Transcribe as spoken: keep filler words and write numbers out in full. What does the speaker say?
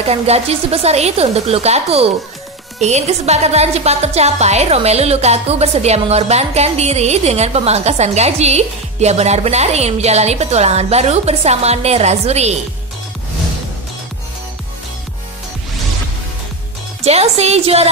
Gaji sebesar itu untuk Lukaku. Ingin kesepakatan cepat tercapai, Romelu Lukaku bersedia mengorbankan diri dengan pemangkasan gaji. Dia benar-benar ingin menjalani petualangan baru bersama Nerazzurri. Chelsea juara.